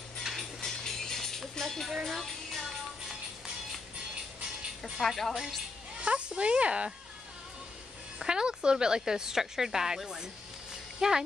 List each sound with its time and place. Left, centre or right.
0.2 s music: centre
0.6 s music: centre
5.0 s a woman's voice: centre
5.9 s speech: right
8.3 s a woman's voice: right